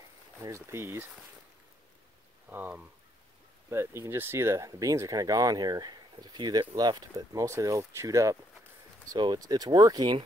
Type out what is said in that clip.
There's the peas. But you can just see the beans are kind of gone here. There's a few that left, but mostly they're all chewed up. So it's working.